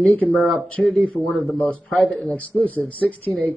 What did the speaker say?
Unique and rare opportunity for one of the most private and exclusive 16-acre.